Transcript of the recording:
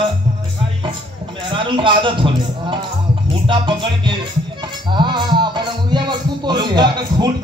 मेहरारून का आदत होले, खूंटा पकड़ के हाँ, अपन अंगुरिया में तू तोड़ लिया। लुग्गा के खूंट।